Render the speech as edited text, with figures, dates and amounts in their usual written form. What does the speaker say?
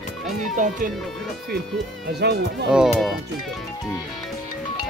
Ani tan chuan field chu a zau. Aw.